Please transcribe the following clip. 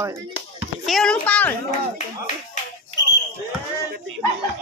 Siw nung foul.